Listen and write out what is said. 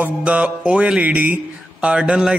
Of the OLED are done like.